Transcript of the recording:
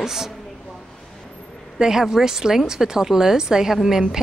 They have wrist links for toddlers. They have them in